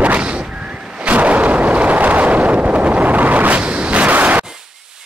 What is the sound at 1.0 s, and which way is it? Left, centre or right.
Artillery fire, right.